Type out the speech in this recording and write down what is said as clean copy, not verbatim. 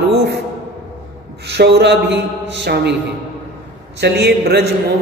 मारूफ शौरा भी शामिल हैं। चलिए ब्रज।